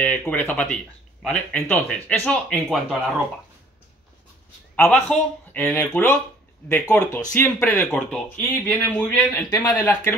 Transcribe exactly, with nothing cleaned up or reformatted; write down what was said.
Cubre zapatillas, ¿vale? Entonces, eso en cuanto a la ropa. Abajo, en el culot, de corto, siempre de corto. Y viene muy bien el tema de las cremas.